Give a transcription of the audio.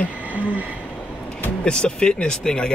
It's the fitness thing. Like,